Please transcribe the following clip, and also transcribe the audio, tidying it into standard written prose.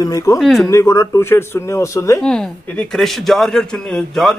మీకు చున్నీ కూడా 2 షేడ్స్ చున్నీ వస్తుంది. ఇది క్రష్ జార్జెట్ చున్నీ, జార్జెట్.